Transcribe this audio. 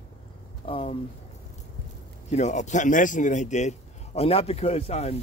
You know, a plant medicine that I did, or not because I'm